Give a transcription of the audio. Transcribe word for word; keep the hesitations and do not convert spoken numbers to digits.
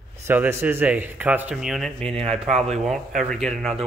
So this is a custom unit, meaning I probably won't ever get another